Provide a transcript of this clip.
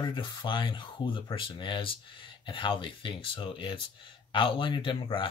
To define who the person is and how they think. So it's outline your demographic.